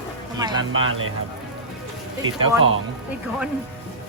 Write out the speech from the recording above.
กรีดลั่นบ้านเลยครับ ติดเจ้าของ ติดคน